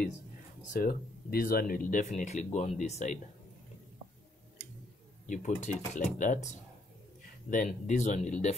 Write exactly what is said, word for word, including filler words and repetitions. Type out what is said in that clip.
So this one will definitely go on this side. You put it like that. Then this one will definitely